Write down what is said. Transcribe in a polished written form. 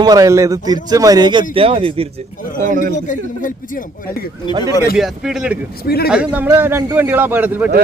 പറയല്ലേ, ഇത് തിരിച്ച് മര്യാദക്ക് എത്തിയാ മതി. തിരിച്ച്. സ്പീഡിലെടുക്ക്. അത് നമ്മള് രണ്ട് വണ്ടികൾ അപകടത്തിൽപ്പെട്ട്.